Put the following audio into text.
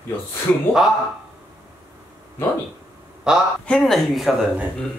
いや、すごい。あ、何？あ、変な響き方だよね。うん。